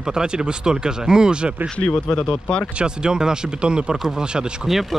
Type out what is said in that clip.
Потратили бы столько же. Мы уже пришли вот в этот вот парк. Сейчас идем на нашу бетонную парковую площадочку. Днепр.